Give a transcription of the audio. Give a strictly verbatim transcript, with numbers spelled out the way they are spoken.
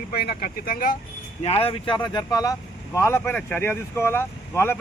పైన ఖచ్చితంగా న్యాయ విచారణ జరపాలా, వాళ్ళపైన చర్య తీసుకోవాలా, వాళ్ళ.